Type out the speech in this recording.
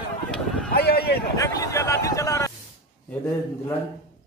आइए आइए, देख लीजिए लाठी चला रहा है। ये दिला।